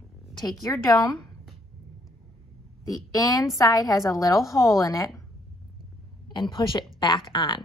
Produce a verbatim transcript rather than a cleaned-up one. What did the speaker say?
Take your dome, the inside has a little hole in it, and push it back on.